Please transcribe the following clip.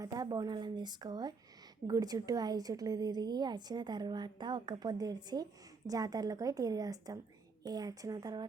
బోనాలను తీసుకుపోయి గుడి చుట్టూ ఐదు చుట్లు తిరిగి వచ్చిన తర్వాత ఒక్క పొద్దు విడిచి జాతరలకు పోయి తిరిగి వస్తాం. ఇక వచ్చిన తర్వాత.